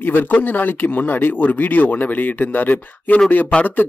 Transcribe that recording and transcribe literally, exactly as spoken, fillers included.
இவர் கொஞ்ச நாளைக்கு முன்னாடி ஒரு வீடியோ ஒண்ணு வெளியிட்டிருந்தாரு. என்னுடைய படத்துக்கு